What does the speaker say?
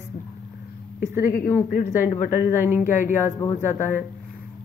इस तरीके की मुख्तलिफ डिज़ाइन, दुपट्टा डिज़ाइनिंग के आइडियाज़ बहुत ज़्यादा हैं।